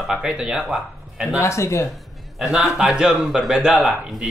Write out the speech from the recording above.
Pakai ternyata wah enak. Asik ya. Enak, tajam, berbeda lah.